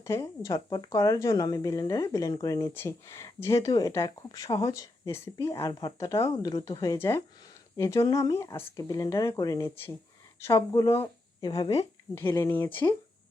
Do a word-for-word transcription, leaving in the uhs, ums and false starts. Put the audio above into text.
ঝটপট করার জন্য আমি ব্লেন্ডারে ব্লেন্ড করে নিচ্ছি। যেহেতু এটা খুব সহজ রেসিপি আর ভর্তাটাও দ্রুত হয়ে যায়, এজন্য আমি আজকে ব্লেন্ডারে করে নিচ্ছি। সবগুলো এভাবে ঢেলে নিয়েছি।